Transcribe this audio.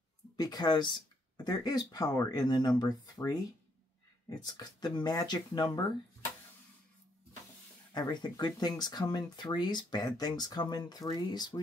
Because there is power in the number 3. It's the magic number. Everything, good things come in threes, bad things come in threes. We